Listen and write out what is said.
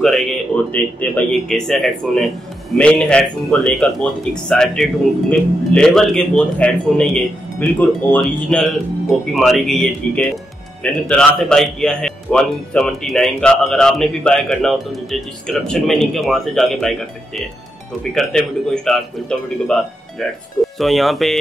करेंगे और देखते हैं भाई ये कैसे हेडफोन है। मैं इन हेडफोन को लेकर बहुत एक्साइटेड हूँ क्योंकि लेवल के बहुत हेडफोन है, ये बिल्कुल ओरिजिनल कॉपी मारी गई है, ठीक है। मैंने दराज से बाय किया है 179 का। अगर आपने भी बाय करना हो तो नीचे डिस्क्रिप्शन में लिंक है, वहाँ से जाके बाय कर सकते हैं। तो फिर करते हैं वीडियो को स्टार्ट, मिलता हूँ वीडियो के बाद, let's go. सो यहाँ पे।